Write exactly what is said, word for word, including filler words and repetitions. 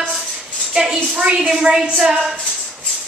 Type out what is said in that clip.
Get your breathing rate up.